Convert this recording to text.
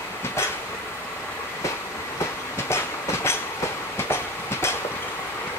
(no speech)